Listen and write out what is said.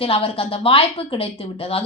அவருக்கு அந்த வாய்ப்பு கிடைத்து விட்டது. அது.